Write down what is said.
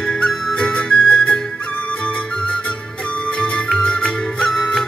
(no speech)